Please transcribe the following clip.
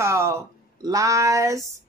Called Lies.